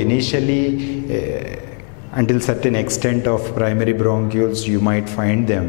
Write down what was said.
Initially, until certain extent of primary bronchioles you might find them.